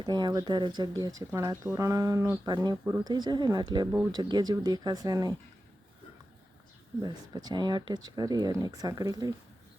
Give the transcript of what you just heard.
અહીંયા વધારે જગ્યા છે, પણ આ તોરણનું પાન્યું પૂરું થઈ જશે ને એટલે બહુ જગ્યા જેવું દેખાશે નહીં. બસ, પછી અહીંયા અટેચ કરી અને એક સાંકળી લઈ.